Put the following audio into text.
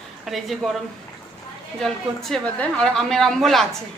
আর এই যে গরম জল করছে এবার, আর আমের আম্বল আছে।